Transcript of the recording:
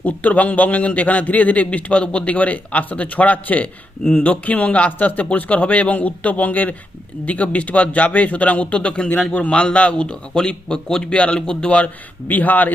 উত্তরবঙ্গে কিন্তু এখানে ধীরে ধীরে বৃষ্টিপাত উপর দিকে এবারে আস্তে আস্তে ছড়াচ্ছে। দক্ষিণবঙ্গে আস্তে আস্তে পরিষ্কার হবে এবং উত্তরবঙ্গের দিকে বৃষ্টিপাত যাবে। সুতরাং উত্তর দক্ষিণ দিনাজপুর, মালদা, কোচবিহার, আলিপুরদুয়ার, বিহার।